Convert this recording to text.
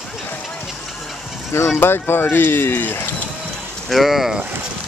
Doing bike party. Yeah.